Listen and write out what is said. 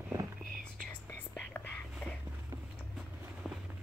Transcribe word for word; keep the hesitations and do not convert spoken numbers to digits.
Is just this backpack.